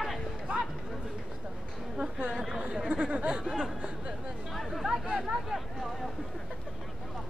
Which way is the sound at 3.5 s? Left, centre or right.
Centre.